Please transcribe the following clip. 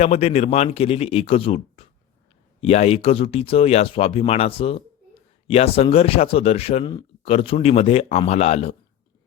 त्यामध्ये निर्माण केलेली एकजूट, या एकजुटीचं, या स्वाभिमानाचं, या संघर्षाचं दर्शन करचुंडीमध्ये आम्हाला आलं.